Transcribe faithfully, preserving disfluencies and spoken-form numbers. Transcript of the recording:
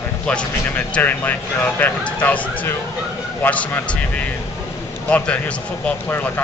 I had the pleasure of meeting him at Darien Lake uh, back in two thousand two. Watched him on T V. Loved that he was a football player like